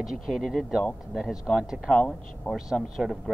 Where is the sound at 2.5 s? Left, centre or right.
Centre.